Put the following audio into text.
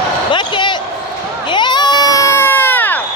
Bucket. Yeah!